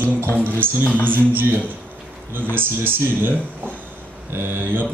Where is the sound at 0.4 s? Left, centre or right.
Right.